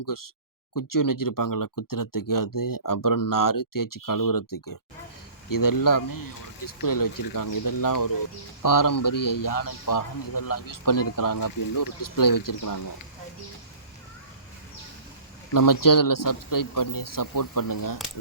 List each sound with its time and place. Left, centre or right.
0.0 s a man's voice: left
15.5 s a man's voice: left